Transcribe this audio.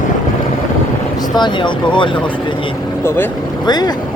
В стані алкогольного сп'яніння. Хто ви? Ви?